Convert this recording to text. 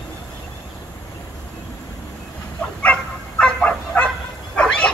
(no speech)